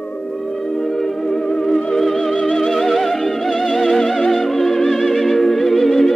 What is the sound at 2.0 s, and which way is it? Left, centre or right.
Music, centre.